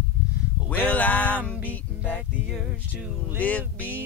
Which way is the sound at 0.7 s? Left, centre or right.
Left.